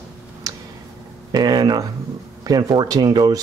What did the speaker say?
And pin 14 goes